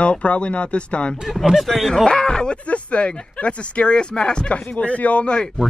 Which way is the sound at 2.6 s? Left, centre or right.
Left.